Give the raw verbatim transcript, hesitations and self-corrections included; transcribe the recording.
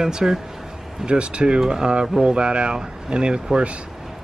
Just to uh, rule that out. And then of course,